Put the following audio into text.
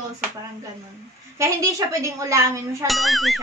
So parang ganun. Kaya hindi siya pwedeng ulamin. Masyado kasi siya.